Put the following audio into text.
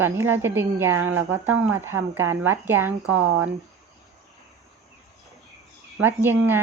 ก่อนที่เราจะดึงยางเราก็ต้องมาทำการวัดยางก่อน วัดยังไง